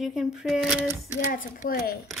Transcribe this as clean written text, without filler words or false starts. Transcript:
You can press. Yeah, to play.